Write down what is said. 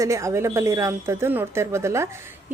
ಅಲ್ಲಿ ಅವೈಲಬಲ್ ಇರೋ ಅಂಥದ್ದು ನೋಡ್ತಾ ಇರ್ಬೋದಲ್ಲ.